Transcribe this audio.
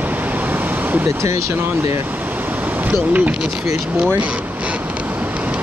Put the tension on there. Don't lose this fish, boy.